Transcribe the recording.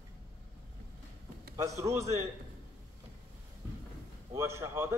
پس روز و شهادت.